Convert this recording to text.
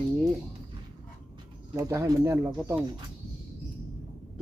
อย่างนี้ เราจะให้มันแน่นเราก็ต้อง